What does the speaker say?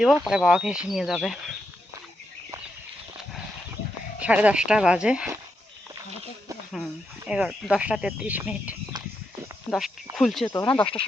দেবো, পরে বাবাকে এসে নিয়ে যাবে। 10:30 বাজে। 10:33। 10 খুলছে তো না, 10টার।